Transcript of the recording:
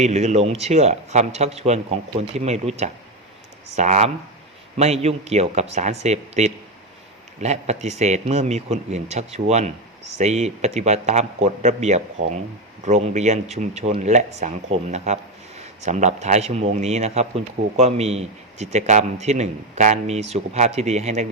หรือหลงเชื่อคำชักชวนของคนที่ไม่รู้จัก 3. ไม่ยุ่งเกี่ยวกับสารเสพติด และปฏิเสธเมื่อมีคนอื่นชักชวน 4. ปฏิบัติตามกฎระเบียบของโรงเรียนชุมชนและสังคมนะครับสำหรับท้ายชั่วโมงนี้นะครับ คุณครูก็มีกิจกรรมที่ 1 การมีสุขภาพที่ดีให้นัก